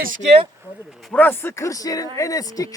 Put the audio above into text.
Keşke. Burası Kırşehir'in en eski